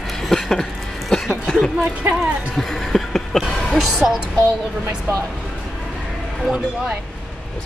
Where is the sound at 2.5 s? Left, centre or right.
Centre.